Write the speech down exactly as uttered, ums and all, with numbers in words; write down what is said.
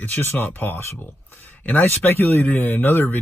It's just not possible. And I speculated in another video.